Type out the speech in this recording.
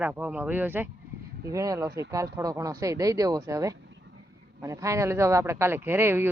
ભાવમાં વયો જાય. એ વીણેલો છે, કાલ થોડો ઘણો છે એ દઈ દેવો છે હવે. અને ફાઇનલી જો હવે આપણે કાલે ઘેરે.